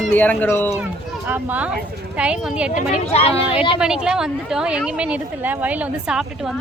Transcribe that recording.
இறங்குறோம். ஆமாம், டைம் வந்து 8 மணி. 8 மணிக்கெலாம் வந்துட்டோம். எங்கேயுமே நிறுத்தலை. வழியில் வந்து சாப்பிட்டுட்டு.